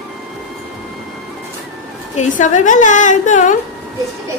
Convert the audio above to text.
এইসবের বেলা একদম।